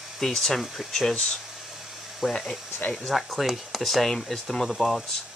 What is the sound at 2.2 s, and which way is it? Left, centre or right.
Speech, centre.